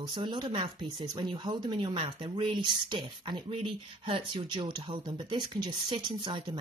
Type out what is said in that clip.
So a lot of mouthpieces, when you hold them in your mouth, they're really stiff and it really hurts your jaw to hold them. But this can just sit inside the